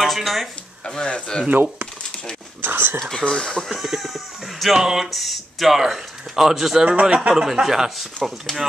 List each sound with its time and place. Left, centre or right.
0.0 s speech: centre
0.8 s speech: centre
1.5 s speech: right
3.2 s speech: centre
3.6 s speech: centre
6.8 s a man's voice: right; by 8.3 s centre